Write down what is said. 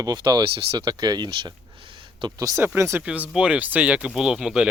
Бовталось і все таке інше. Тобто все, в принципі, в зборі, все як і було в моделі.